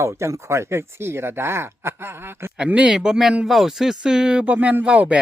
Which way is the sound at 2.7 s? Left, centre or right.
Centre.